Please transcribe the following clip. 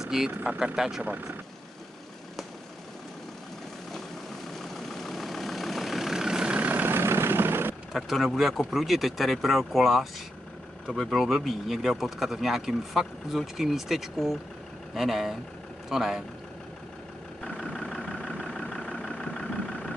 Jezdit a kartáčovat. Tak to nebudu jako prudit, teď tady projel kolář, to by bylo blbý, někde ho potkat v nějakým fakt úzoučkým místečku. Ne, ne, to ne.